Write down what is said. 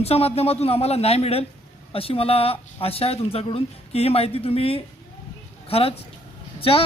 तुमच्या माध्यमातून आम्हाला न्याय मिळेल अशी मला आशा आहे तुमच्याकडून, की ही माहिती तुम्ही खरंच ज्या.